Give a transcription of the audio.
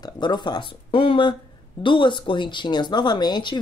Agora eu faço uma, duas correntinhas novamente.